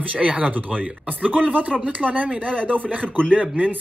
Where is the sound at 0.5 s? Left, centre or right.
Right.